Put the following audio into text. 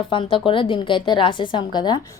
అంతా కూడా దీనికైతే రాసేసాం కదా.